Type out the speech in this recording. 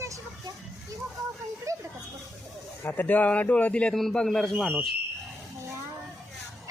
अशी बघत्या ही हो का, हो का, इकडे इकडे कसं बघते? आता देवाना डोळा दिल्यात म्हणून बघणारच माणूस. भया.